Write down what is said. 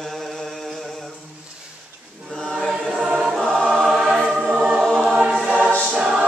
Neither life nor death shall